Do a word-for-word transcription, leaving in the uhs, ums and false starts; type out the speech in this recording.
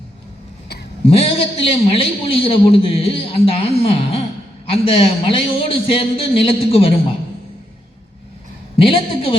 மேகத்திலே மழை பொழிகிற பொழுது அந்த ஆன்மா அந்த மழையோடு சேர்ந்து நிலத்துக்கு வருமா? நிலத்துக்கு.